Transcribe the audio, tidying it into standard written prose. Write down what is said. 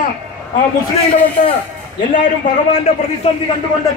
മുസ്ലിങ്ങളുണ്ട്. എല്ലാവരും ഭഗവാന്റെ പ്രതിസന്ധി കണ്ടുകൊണ്ട്.